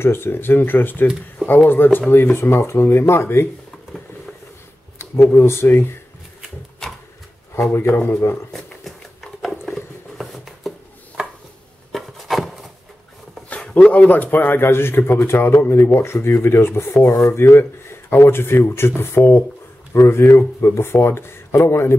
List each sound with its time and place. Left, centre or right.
0.0 s speech: left
4.9 s a sound: left
5.3 s speech: left
6.8 s a sound: centre
7.7 s speech: left
8.5 s patter: centre
11.9 s rub: centre
13.7 s speech: left